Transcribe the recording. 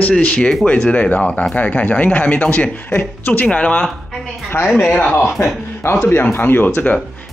是鞋柜之类的哈，打开来看一下，应该还没东西。哎，住进来了吗？还没，还没了哈。然后这两旁有这个。